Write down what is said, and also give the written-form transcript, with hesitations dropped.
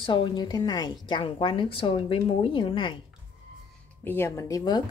Sôi như thế này, chần qua nước sôi với muối như thế này. Bây giờ mình đi vớt.